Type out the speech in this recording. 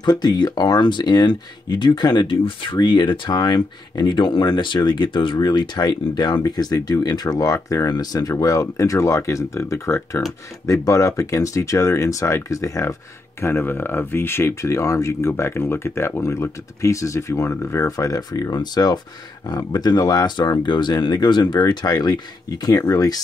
Put the arms in, you do kind of do three at a time, and you don't want to necessarily get those really tightened down because they do interlock there in the center. Well, interlock isn't the correct term. They butt up against each other inside because they have kind of a V shape to the arms. You can go back and look at that when we looked at the pieces if you wanted to verify that for your own self. But then the last arm goes in, and it goes in very tightly. You can't really